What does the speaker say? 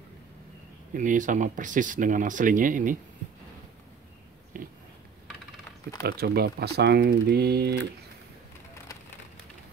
Ini sama persis dengan aslinya ini. Kita coba pasang di.